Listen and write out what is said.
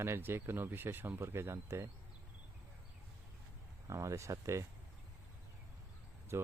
যে কোনো বিষয় সম্পর্কে জানতে আমাদের সাথে।